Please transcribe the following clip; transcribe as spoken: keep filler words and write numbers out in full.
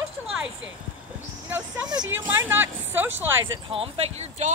Socializing. You know, some of you might not socialize at home, but your dog.